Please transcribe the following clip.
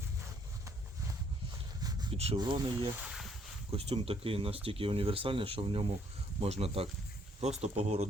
Під шеврони є. Костюм такий настільки універсальний, що в ньому можна так просто по городу.